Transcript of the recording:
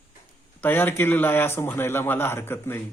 तयार केलेलं आहे असं म्हणायला मला हरकत नाही.